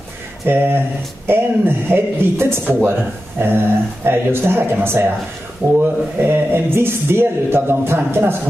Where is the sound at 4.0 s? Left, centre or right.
Right.